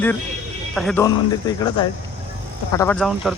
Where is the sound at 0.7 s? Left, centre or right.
Centre.